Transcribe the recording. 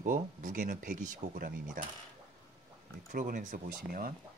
무게는 125g입니다. 프로그램에서 보시면.